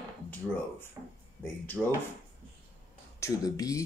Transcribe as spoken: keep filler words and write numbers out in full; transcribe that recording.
Drove. They drove to the beach.